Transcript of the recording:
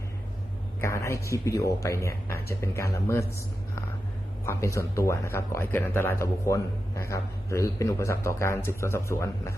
การให้คลิปวิดีโอไปเนี่ยอาจจะเป็นการละเมิด ความเป็นส่วนตัวนะครับก่อให้เกิดอันตรายต่อบุคคลนะครับ หรือเป็นอุปสรรคต่อการสืบสวนสอบสวนนะครับ